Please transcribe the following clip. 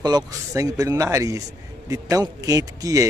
Coloca o sangue pelo nariz, de tão quente que é.